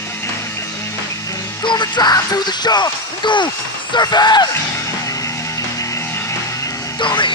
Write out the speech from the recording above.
Gonna drive to the shore and go surfing. Gonna